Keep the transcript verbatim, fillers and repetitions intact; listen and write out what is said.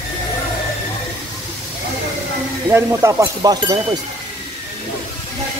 Ele é de montar a parte de baixo também, né, pois?